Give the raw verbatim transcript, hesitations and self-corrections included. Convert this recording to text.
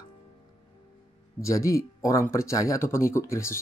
Jadi orang percaya atau pengikut Kristus.